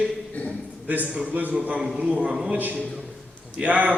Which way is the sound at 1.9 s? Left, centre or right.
Centre.